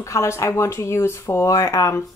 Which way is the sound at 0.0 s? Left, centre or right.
Left.